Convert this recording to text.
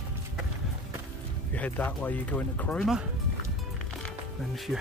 If you head that way, you go into Cromer. Then if you